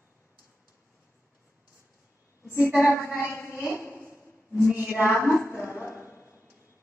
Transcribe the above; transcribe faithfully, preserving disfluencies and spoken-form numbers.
उसी तरह बनाएंगे मेरा मस्तक।